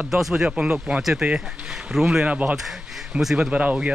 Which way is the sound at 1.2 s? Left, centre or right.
Right.